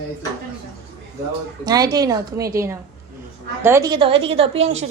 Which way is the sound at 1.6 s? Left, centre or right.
Centre.